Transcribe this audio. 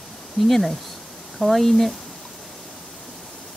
逃げないし。かわいいね。